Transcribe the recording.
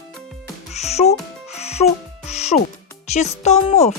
Шу, шу, шу. Чистомовки.